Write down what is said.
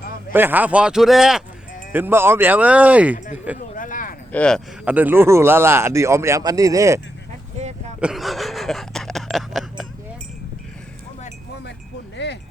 ไปหาพอชุดแน่เห็นบ่ออมแอมเอ้ย เอออันนั้นรู้รู้ละล่ะอันนี้ออมแอมอันนี้เด้ แพนเค้กครับ โมเมนต์พุ่นเด้